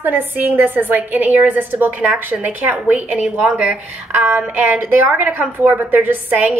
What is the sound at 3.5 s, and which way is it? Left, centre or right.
A woman's voice, right.